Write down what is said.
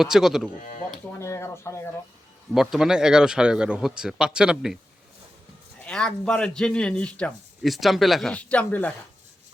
হচ্ছে কতটুকু? বর্তমানে 11, 11.5। বর্তমানে 11, 11.5 হচ্ছে। পাচ্ছেন আপনি? একবারে জেনুইন স্টাম্প। স্টাম্পে লেখা। স্টাম্পে লেখা।